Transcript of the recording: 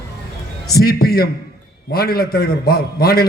CPM மாநில தலைவர் மாநில.